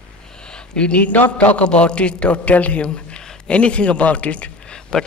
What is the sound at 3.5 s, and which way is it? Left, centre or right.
A man's voice, left.